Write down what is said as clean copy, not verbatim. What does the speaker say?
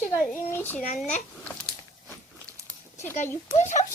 시간 이미 지났네. 제가 6분